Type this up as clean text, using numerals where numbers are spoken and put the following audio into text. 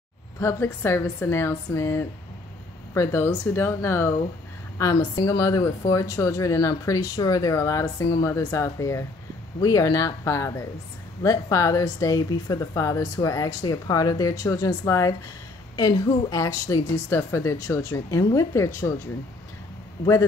Public service announcement. For those who don't know, I'm a single mother with 4 children, and I'm pretty sure there are a lot of single mothers out there. We are not fathers. Let Father's Day be for the fathers who are actually a part of their children's life and who actually do stuff for their children and with their children. Whether